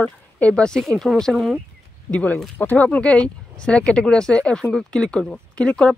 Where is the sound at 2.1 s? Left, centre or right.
Centre.